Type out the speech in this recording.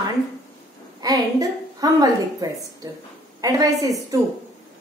And humble request. Advice is to.